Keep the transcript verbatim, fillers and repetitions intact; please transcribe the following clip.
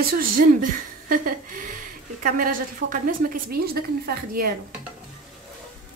شوف الجنب، الكاميرا جات الفوق البنات ما كتبينش داك النفاخ ديالو.